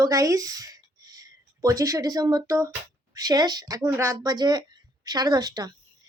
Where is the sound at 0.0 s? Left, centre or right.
Right.